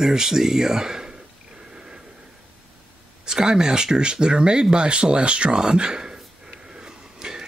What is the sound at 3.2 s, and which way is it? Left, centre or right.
Speech, right.